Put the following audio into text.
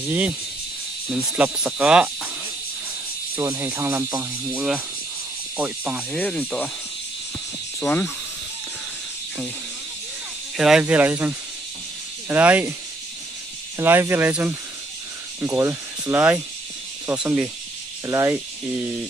Hi min slab saka chuan hei thlang lampang hi hmuh ila awih pang hlir a ni tawh a chuan hei helai velah hi chuan helai velah hi chuan goal helai saw sawmi helai ihh.